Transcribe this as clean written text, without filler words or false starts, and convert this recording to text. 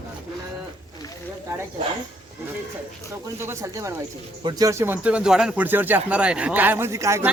आपल्याला सगळं काढायचे आहे, त्याचे चौकोनी चौकोन सलते बनवायचे. पुढच्या वर्षी म्हणतोय, पण जोडा पुढच्या वर्षी असणार आहे काय म्हणजे काय.